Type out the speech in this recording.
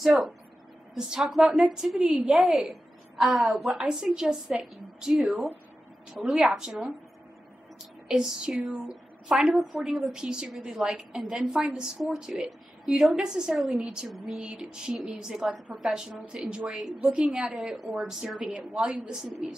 So, let's talk about an activity, yay! What I suggest that you do, totally optional, is to find a recording of a piece you really like and then find the score to it. You don't necessarily need to read sheet music like a professional to enjoy looking at it or observing it while you listen to music.